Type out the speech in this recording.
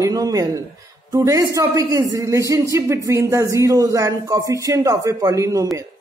Polynomial. Today's topic is relationship between the zeros and coefficient of a polynomial.